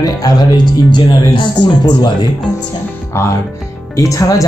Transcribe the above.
Average in general school পড়ুয়াদের। আর এছাড়া।